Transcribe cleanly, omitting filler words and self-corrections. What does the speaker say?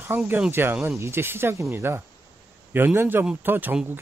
환경재앙은 이제 시작입니다. 몇 년 전부터 전국에